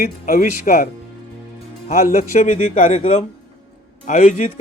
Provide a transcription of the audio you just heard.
आविष्कार हा लक्षवेधी कार्यक्रम आयोजित.